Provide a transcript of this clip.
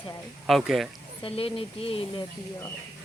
ဟုတ်ကဲ့။ 14 နှစ်ပြည့်လည်းပြီးရော။